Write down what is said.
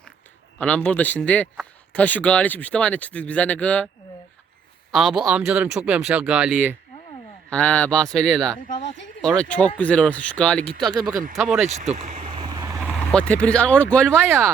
Anam burada şimdi taşı gali çıkmış değil mi anne, çıktık biz anne kız. Evet. Aa, bu amcalarım çok beğenmiş ya galiyi. Allah Allah. Ha, bana söylüyorlar. Kahvaltıya gidiyoruz. Orası çok güzel orası, şu gali gitti. Bakın bakın tam oraya çıktık. O tepeniz, orada göl var ya.